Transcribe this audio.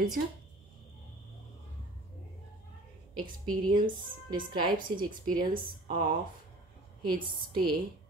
Experience, describes his experience of his stay.